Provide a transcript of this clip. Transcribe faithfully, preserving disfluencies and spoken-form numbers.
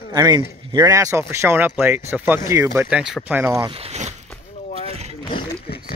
I mean, you're an asshole for showing up late, so fuck you, but thanks for playing along. I don't know why I've been sleeping.